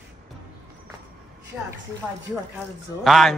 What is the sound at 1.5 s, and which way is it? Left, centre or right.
Speech, centre.